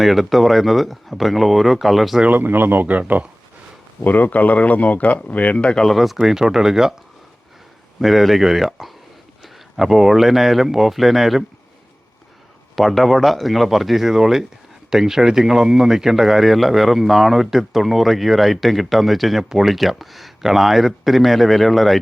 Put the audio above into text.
എടുത്ത് പറയുന്നത്. അപ്പോൾ നിങ്ങൾ ഓരോ കളേഴ്സുകളും നിങ്ങൾ നോക്കുക കേട്ടോ. ഓരോ കളറുകളും നോക്കുക. വേണ്ട കളറ് സ്ക്രീൻഷോട്ട് എടുക്കുക, നേരെ അതിലേക്ക് വരിക. അപ്പോൾ ഓൺലൈനായാലും ഓഫ്ലൈനായാലും പടപട നിങ്ങൾ പർച്ചേസ് ചെയ്തോളി. ടെൻഷൻ അടിച്ച് നിങ്ങളൊന്നും നിൽക്കേണ്ട കാര്യമല്ല. വെറും 490 രൂപയ്ക്ക് ഒരു ഐറ്റം കിട്ടാമെന്ന് വെച്ച് കഴിഞ്ഞാൽ പൊളിക്കാം. കാരണം 1000-ന് മേലെ വിലയുള്ള ഒരു.